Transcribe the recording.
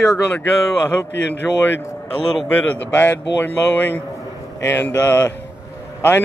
We are going to go. I hope you enjoyed a little bit of the Badboy mowing, and I